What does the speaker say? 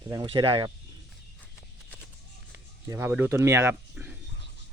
แสดงว่าใช้ได้ครับ เดี๋ยวพาไปดูต้นเมียครับ